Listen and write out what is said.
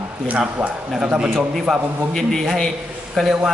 เรียนดีกว่านะครับท่านผู้ชมที่ฟังผมยินดีให้ก็เรียกว่า